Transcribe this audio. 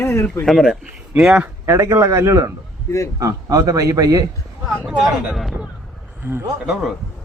ഞാൻ പറയാം, നീ ആ ഇടയ്ക്കുള്ള കല്ലുകളുണ്ടോ? ആ, അവിടുത്തെ പയ്യെ പയ്യെ കേട്ടോ ബ്രോ.